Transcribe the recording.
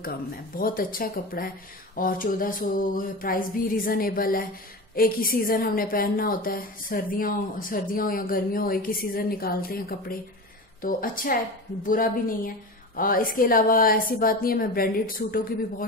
कम है, बहुत अच्छा कपड़ा है और 1400 प्राइस भी रीज़नेबल है। एक ही सीज़न हमने पहनना होता है, सर्दियाँ या गर्मियों एक ही सीज़न निकालते हैं कपड़े, तो अच्छा है, बुरा भी नहीं है। इसके अलावा ऐसी बात नहीं है, मैं ब्रांडेड सूटों की भी बहुत।